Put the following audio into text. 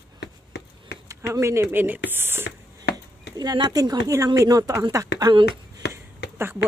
How many minutes? Tingnan natin kung ilang minuto ang takbo.